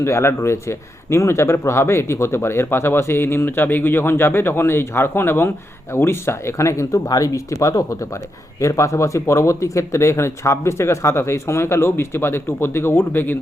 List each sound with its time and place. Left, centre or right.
0.0 s a man's voice: left